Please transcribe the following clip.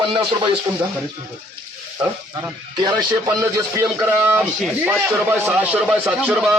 50 रुपये SPM. 1350 SPM करा. 500 रुपये, 600 रुपये, 700 रुपये.